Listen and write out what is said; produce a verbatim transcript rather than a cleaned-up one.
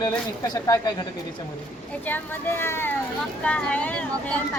कशा काय काय घटक आहे त्याच्यामध्ये? याच्यामध्ये मका आहे.